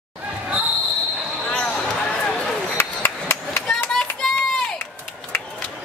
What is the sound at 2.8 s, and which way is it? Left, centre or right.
Hammer, left.